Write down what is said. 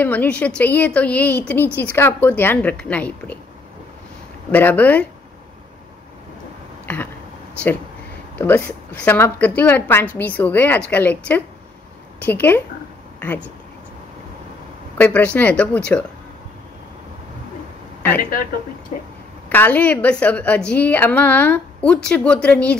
मनुष्य चाहिए तो ये इतनी चीज का आपको ध्यान रखना ही पड़ेगा, बराबर? हाँ, चलो तो बस समाप्त करती हूँ। आज 5:20 हो गए आज का लेक्चर, ठीक है? हाँ जी, कोई प्रश्न है तो पूछो। કાલે કયો ટોપિક છે? કાલે બસ હજી આમાં ઉચ્ચ ગોત્ર નીચ.